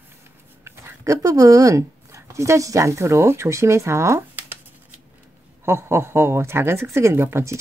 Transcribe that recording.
끝부분 찢어지지 않도록 조심해서. 호호호, 작은 슥슥이는 몇 번.